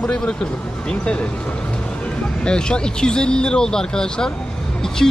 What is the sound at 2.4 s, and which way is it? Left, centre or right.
Speech, centre.